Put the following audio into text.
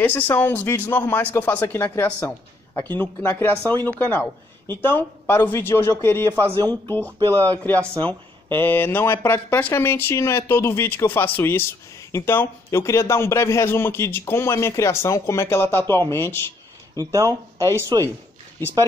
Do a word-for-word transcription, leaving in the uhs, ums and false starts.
Esses são os vídeos normais que eu faço aqui na criação, aqui no, na criação e no canal. Então, para o vídeo de hoje eu queria fazer um tour pela criação. É, não é pra, praticamente não é todo vídeo que eu faço isso. Então, eu queria dar um breve resumo aqui de como é minha criação, como é que ela tá atualmente. Então, é isso aí. Espero